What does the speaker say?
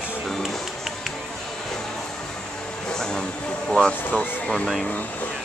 And people are still swimming.